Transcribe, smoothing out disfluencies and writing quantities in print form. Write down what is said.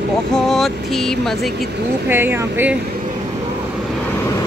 बहुत ही मज़े की धूप है यहाँ पे।